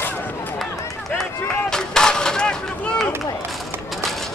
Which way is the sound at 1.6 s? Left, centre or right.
Centre.